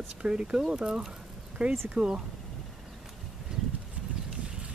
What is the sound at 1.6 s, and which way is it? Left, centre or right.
Speech, right.